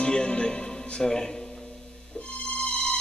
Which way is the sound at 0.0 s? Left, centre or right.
Left.